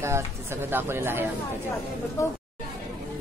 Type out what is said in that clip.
ते सगळं दाखवलेलं आहे आम्ही त्याच्यात.